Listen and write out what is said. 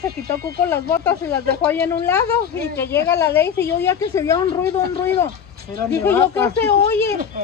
Se quitó Cuco las botas y las dejó ahí en un lado. Y que llega la Daisy, yo ya que se oía un ruido, un ruido. Dije yo, ¿qué se oye?